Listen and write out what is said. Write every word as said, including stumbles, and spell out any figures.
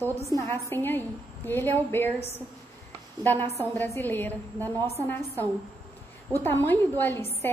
Todos nascem aí. E ele é o berço da nação brasileira, da nossa nação. O tamanho do alicerce.